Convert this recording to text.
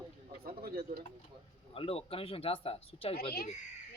సంతకం చేద్దురా. అల్లు ఒక్క నిమిషం చేస్తా, స్విచ్ అయిపోద్ది ఇది.